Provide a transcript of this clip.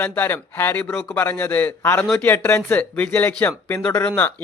താരം Harry brook പറഞ്ഞത്. 608 runs വിജയലക്ഷ്യം പിന്തുടരുന്ന